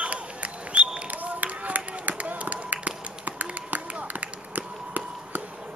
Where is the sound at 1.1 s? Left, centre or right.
Right.